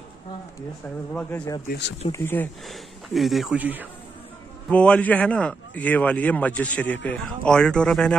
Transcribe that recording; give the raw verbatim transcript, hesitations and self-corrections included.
ये cyber block है, आप देख सकते हो, ठीक है। ये देखो जी, वो वाली जो है ना, ये वाली ये मस्जिद शरीफ है। ऑडिटोरियम मैंने।